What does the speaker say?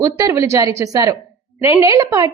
ఉత్తర్వులు జారీ చేశారు. 2 ఏళ్ల పాటు.